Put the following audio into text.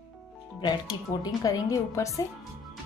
Bread की coating करेंगे ऊपर से।